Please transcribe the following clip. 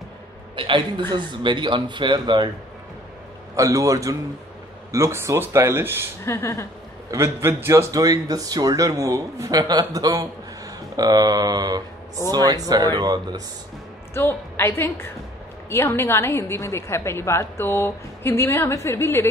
I think this is very unfair that Allu Arjun looks so stylish with just doing this shoulder move. So excited about this. तो I think ये हमने गाना हिंदी में देखा है पहली बात, तो हिंदी में हमें फिर भी।